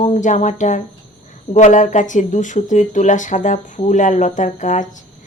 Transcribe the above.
জামাটার গলার কাছে দু সুতোয় তোলা সাদা ফুল আর লতার কাজ।